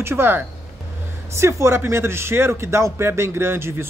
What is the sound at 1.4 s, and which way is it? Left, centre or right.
A man's voice, right.